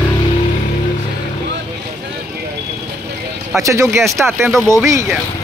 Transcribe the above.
अच्छा, जो गेस्ट आते हैं तो वो भी।